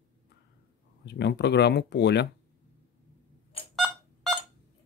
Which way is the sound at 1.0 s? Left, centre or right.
Left.